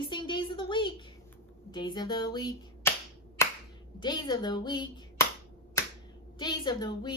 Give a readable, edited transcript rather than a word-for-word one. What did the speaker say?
Sing days of the week. Days of the week. Days of the week. Days of the week.